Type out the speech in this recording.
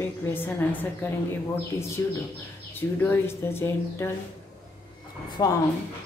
Question answer करेंगे। What is judo? Judo is the gentle form.